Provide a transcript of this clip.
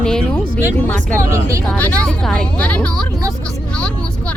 నేను బీబీ మాట్లాడుకుంటూ కార్ వస్తే కార్ ఎక్కాము. నోరు మూసుకో.